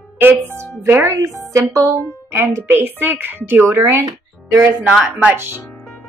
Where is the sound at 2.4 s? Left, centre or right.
Right.